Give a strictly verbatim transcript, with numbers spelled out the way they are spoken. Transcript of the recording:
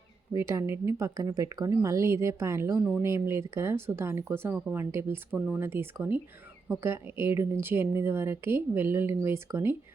వీటన్నిటిని పక్కన పెట్టుకొని మళ్ళీ ఇదే ప్యాన్లో నూనె ఏం లేదు కదా, సో దానికోసం ఒక one table spoon నూనె తీసుకొని ఒక ఏడు నుంచి ఎనిమిది వరకు వెల్లుల్లిని వేసుకొని.